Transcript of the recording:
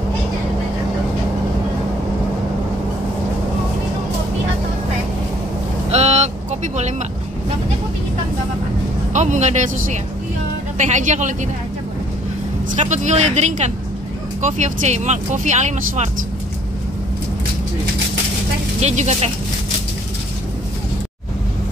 Mau minum kopi atau teh? Kopi boleh, Mbak. Dapatnya kopi hitam nggak apa-apa. Oh, nggak ada susu ya? Iya. Teh aja kalau gitu. Teh aja boleh. Schat, wat wil je drinken? Koffie of thee? Koffie alleen maar zwart. Teh. Dia juga teh.